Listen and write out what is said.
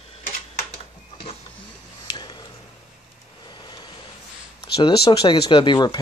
So this looks like it's going to be repaired.